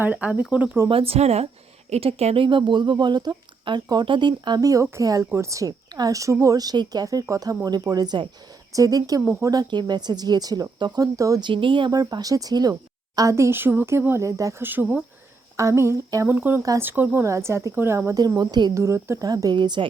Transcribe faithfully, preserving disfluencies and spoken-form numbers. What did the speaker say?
আর আমি কোনো প্রমাণ ছাড়া এটা কেনই বা বলবো বলো তো? আর কটা দিন আমিও খেয়াল করছি। আর শুভর সেই ক্যাফের কথা মনে পড়ে যায়, যেদিনকে মোহনাকে মেসেজ গিয়েছিল, তখন তো জিনিই আমার পাশে ছিল। আদি শুভকে বলে, দেখো শুভ, আমি এমন কোনো কাজ করব না যাতে করে আমাদের মধ্যে দূরত্বটা বেড়ে যায়।